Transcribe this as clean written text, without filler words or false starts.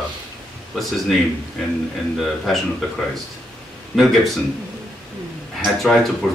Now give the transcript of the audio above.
What's his name in the Passion of the Christ? Mel Gibson had tried to